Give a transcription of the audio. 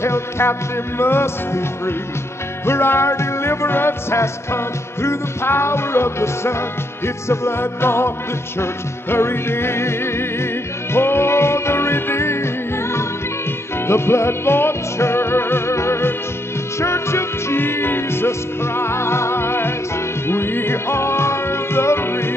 Held captive must be free. For our deliverance has come through the power of the Son. It's the blood-bought the church, the redeemed, oh, the redeemed, the blood-bought church, Church of Jesus Christ. We are the